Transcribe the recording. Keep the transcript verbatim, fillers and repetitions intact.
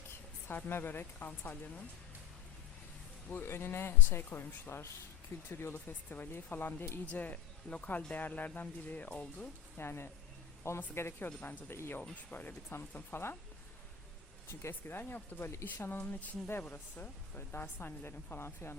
Serpme börek Antalya'nın. Bu önüne şey koymuşlar. Kültür Yolu Festivali falan diye iyice lokal değerlerden biri oldu. Yani olması gerekiyordu bence de, iyi olmuş böyle bir tanıtım falan. Çünkü eskiden yoktu böyle, iş anının içinde burası. Böyle dershanelerin falan filan.